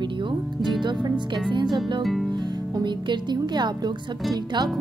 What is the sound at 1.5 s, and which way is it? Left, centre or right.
Speech, right.